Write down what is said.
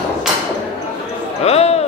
Oh.